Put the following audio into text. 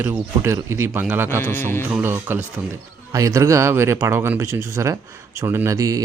ఉప్పుటేరు. ఇది బంగాళాఖాతం సముద్రంలో కలుస్తుంది. ఆ ఎదురుగా వేరే పడవ కనిపించింది చూసారా? చూడండి, నది.